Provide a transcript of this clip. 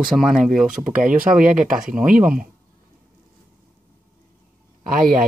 Puse más nervioso porque ya yo sabía que casi no íbamos. Ay, ay.